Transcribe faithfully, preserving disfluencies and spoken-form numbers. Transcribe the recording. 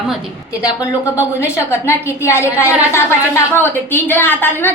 मध्ये. तिथे आपण लोक बघू नाही शकत ना किती आले काय आले. तापाचे तापा होते, तीन जण आत आले ना.